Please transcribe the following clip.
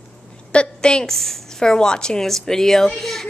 But thanks for watching this video.